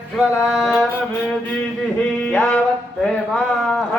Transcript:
జ్వల యావత్ దేవాః.